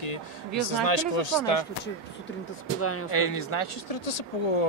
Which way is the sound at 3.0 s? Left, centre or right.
Left.